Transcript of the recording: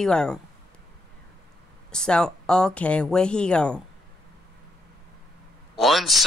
Go. So, okay, where he go? One.